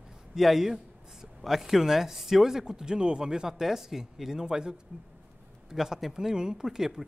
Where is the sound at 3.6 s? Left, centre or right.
Centre.